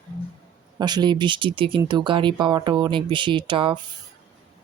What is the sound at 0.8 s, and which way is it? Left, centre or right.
Speech, centre.